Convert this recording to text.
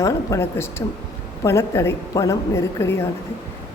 பண கஷ்டம், பணத்தடை, பணம் நெருக்கடியானது.